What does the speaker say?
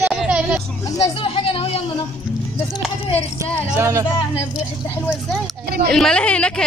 نزلوا حاجة أنا اهو، يلا نزلوا حاجة يا رجاله. بقى إحنا في حتة حلوة إزاي. الملاهي هناك.